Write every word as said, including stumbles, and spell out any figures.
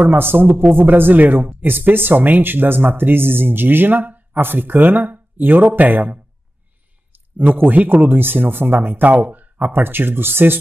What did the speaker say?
Formação do povo brasileiro, especialmente das matrizes indígena, africana e europeia. No currículo do ensino fundamental, a partir do sexto